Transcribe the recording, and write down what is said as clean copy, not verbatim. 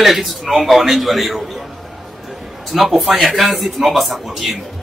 Ile kitu tunaomba wananchi wa Nairobi, tunapofanya kazi tunaomba support yenu.